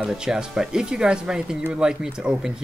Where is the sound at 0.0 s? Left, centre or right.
Centre.